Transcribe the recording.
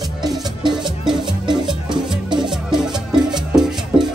(no speech)